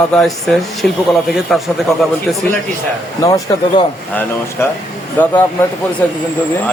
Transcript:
দাদা এসছে শিল্পকলা থেকে, তার সাথে কথা বলতেছি। নমস্কার দাদা। হ্যাঁ, নমস্কার। দাদা, আপনার একটু পরিচয় দিতেন যদি।